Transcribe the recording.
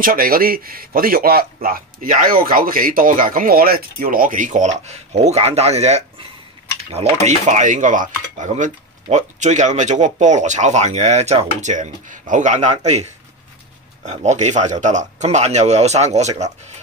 出嚟嗰啲肉啦，嗱，21個9都幾多㗎，咁我咧要攞幾個啦，好簡單嘅啫。嗱，攞幾塊應該話，嗱咁樣，我最近咪做嗰個菠蘿炒飯嘅，真係好正。嗱，好簡單，攞幾塊就得啦。今晚又有生果食啦。